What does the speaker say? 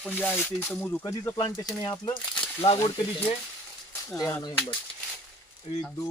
आपण जे आहे ते इथं मोजू. कधीचं प्लांटेशन आहे आपलं? लागवड कधीची आहे? 13 नोव्हेंबर. एक, दोन.